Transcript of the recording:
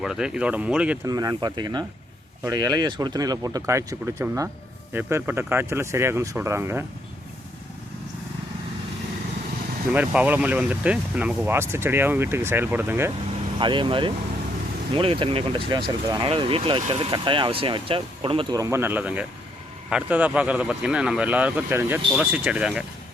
இதோட மூலிகைத்தன்மை என்னென்னு பார்த்தீங்கன்னா, இதோட இலையை சுடு தண்ணியில் போட்டு காய்ச்சி குடித்தோம்னா எப்பேற்பட்ட காய்ச்சலும் சரியாகும்னு சொல்கிறாங்க. இந்த மாதிரி பவளமல்லி வந்துட்டு நமக்கு வாஸ்து செடியாகவும் வீட்டுக்கு செயல்படுதுங்க. அதே மாதிரி மூலிகைத்தன்மை கொண்ட செடியாகவும் செயல்படுது. அதனால் அது வீட்டில் வைக்கிறது கட்டாயம் அவசியம், வச்சா குடும்பத்துக்கு ரொம்ப நல்லதுங்க. அடுத்ததாக பார்க்குறது பார்த்திங்கன்னா நம்ம எல்லாருக்கும் தெரிஞ்ச துளசி செடி தாங்க.